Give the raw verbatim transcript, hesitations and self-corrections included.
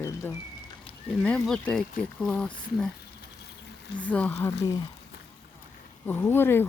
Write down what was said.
Да. І небо таке класне. Взагалі. Гори.